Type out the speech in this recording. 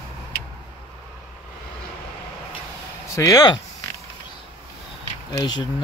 So yeah, as you